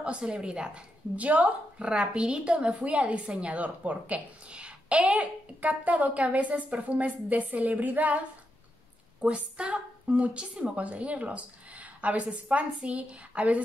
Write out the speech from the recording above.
O celebridad. Yo rapidito me fui a diseñador. ¿Por qué? He captado que a veces perfumes de celebridad cuesta muchísimo conseguirlos. A veces fancy, a veces.